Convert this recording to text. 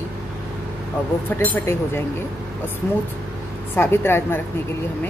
और वो फटे फटे हो जाएंगे। और स्मूथ साबित राजमा रखने के लिए हमें।